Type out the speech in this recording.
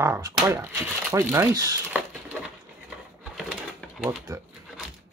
Wow, it's quite nice. What the?